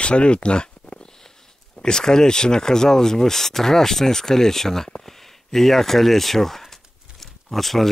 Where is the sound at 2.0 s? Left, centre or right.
Centre.